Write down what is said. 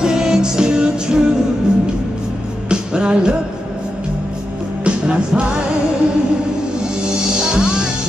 Still true, but I look and I find.